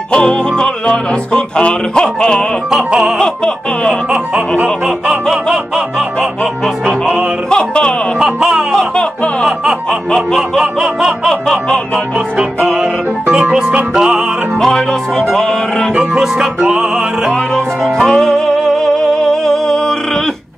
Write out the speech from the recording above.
Oh, non l'hai da scontar. Ha ha ha ha ha ha ha ha ha ha ha ha scappar. Ha ha ha ha ha ha ha ha ha l'hai da scappar. Non può scappar, l'hai da scontar. Non può scappar, l'hai da scontar.